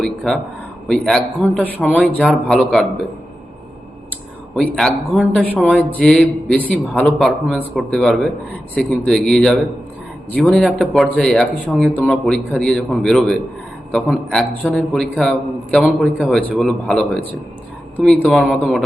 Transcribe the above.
পরীক্ষা, ওই 1 ঘন্টা সময় যার ভালো কাটবে, ওই 1 ঘন্টা সময় যে বেশি ভালো পারফরমেন্স করতে পারবে সে কিন্তু এগিয়ে যাবে। জীবনের একটা পর্যায়ে একই সঙ্গে তোমরা পরীক্ষা দিয়ে যখন বেরোবে, তখন একজনের পরীক্ষা কেমন পরীক্ষা হয়েছে, বলো ভালো হয়েছে, তুমি তোমার মতো।